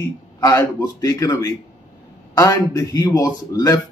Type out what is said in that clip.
Had was taken away and he was left.